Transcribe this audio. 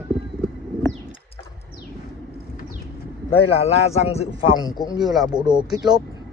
Đây là la răng dự phòng cũng như là bộ đồ kích lốp.